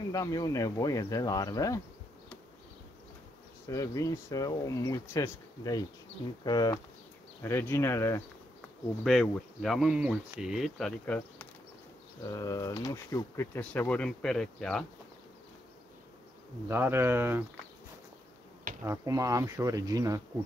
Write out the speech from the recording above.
Când am eu nevoie de larve, să vin să o mulțesc de aici, fiindcă reginele cu beuri le-am înmulțit, adică nu știu câte se vor împerechea, dar acum am și o regină cu